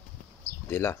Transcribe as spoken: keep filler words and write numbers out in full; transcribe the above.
Dela.